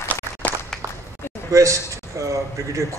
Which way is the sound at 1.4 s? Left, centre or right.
Right.